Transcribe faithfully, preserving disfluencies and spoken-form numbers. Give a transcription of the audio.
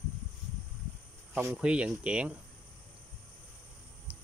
Không phí vận chuyển.